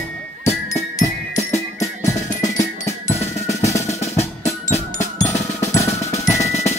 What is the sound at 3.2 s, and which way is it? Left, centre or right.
Drum, left.